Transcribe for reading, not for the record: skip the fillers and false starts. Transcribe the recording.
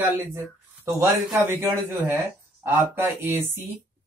लीजिए। तो वर्ग का विकर्ण जो है आपका AC।